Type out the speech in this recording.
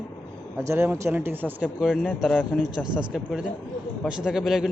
আর যারা আমার চ্যানেলটিকে সাবস্ক্রাইব করেন না তারা এখনই সাবস্ক্রাইব করে দিন, পাশে থাকা বেল আইকন।